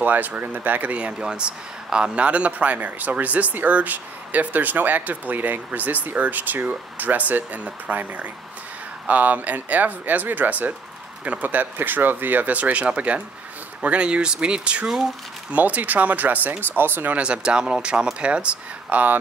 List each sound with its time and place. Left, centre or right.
0.0 s speech: right
15.5 s speech: right
17.2 s speech: right